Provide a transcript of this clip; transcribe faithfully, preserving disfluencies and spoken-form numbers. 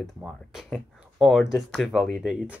Mark or just to validate.